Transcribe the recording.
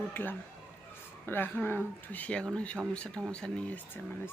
উঠলাম। ওরা এখন টুসি এখন ওই সমস্যা টমস্যা নিয়ে এসছে, মানে।